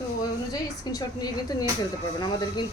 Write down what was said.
ওই অনুযায়ী স্ক্রিনশট নিয়ে কিন্তু নিয়ে ফেলতে পারবেন। আমাদের কিন্তু।